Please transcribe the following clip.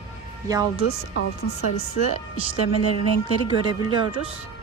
Yaldız, altın sarısı işlemeleri, renkleri görebiliyoruz.